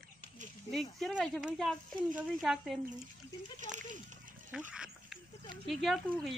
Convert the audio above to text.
Bïk cït ka cï bï cak cïn ke bï cak tem. Cï jɔ thuk.